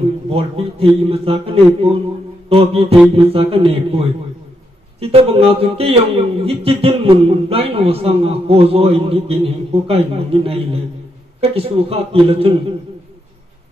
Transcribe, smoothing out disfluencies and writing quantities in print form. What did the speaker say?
Bol pi thei ma sa ka nei pon to pi thei ma sa ka nei poi sita banga chu ke yong hi chi din mun blind ho sanga ho zo in ni tin hin ko kai mun ni nai le ka ki su kha ti la chun.